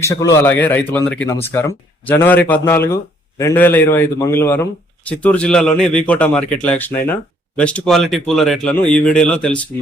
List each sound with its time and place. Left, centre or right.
0.0 s speech: centre